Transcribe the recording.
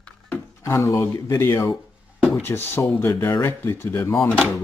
Analog video, which is soldered directly to the monitor.